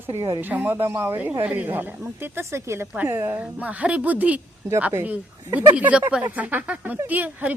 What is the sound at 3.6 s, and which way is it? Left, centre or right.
Speech, centre.